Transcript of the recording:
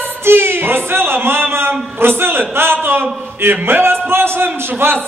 Гості! Просила мама, просили тато, і ми вас просимо, щоб вас